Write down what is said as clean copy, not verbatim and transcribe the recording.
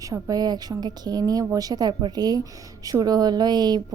সবাই একসঙ্গে খেয়ে নিয়ে বসে তারপরেই শুরু হলো এই।